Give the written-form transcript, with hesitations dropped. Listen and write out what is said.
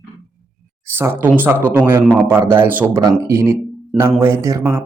Saktong-sakto to ngayon mga par dahil sobrang init ng weather mga.